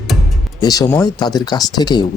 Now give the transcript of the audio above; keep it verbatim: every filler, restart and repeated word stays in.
এ সময় তাদের কাছ থেকে।